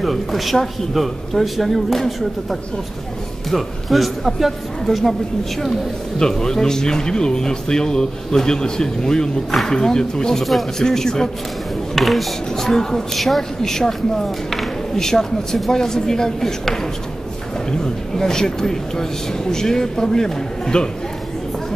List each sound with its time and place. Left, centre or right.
0.0 s speech: centre
11.9 s speech: centre